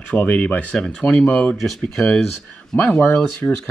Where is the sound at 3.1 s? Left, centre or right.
Centre.